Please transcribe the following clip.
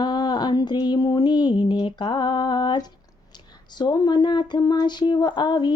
અત્રિ મુનિને કાજ. સોમનાથમાં શિવ આવી.